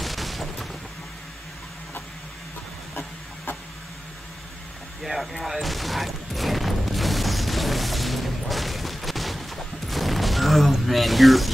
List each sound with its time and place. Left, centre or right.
0.0 s fusillade: centre
5.0 s fusillade: centre
9.8 s mechanisms: centre